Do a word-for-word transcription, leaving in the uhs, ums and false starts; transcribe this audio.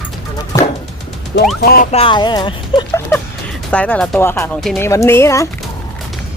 ลงคอกได้นะ ไซส์แต่ละตัวค่ะของที่นี้วันนี้นะ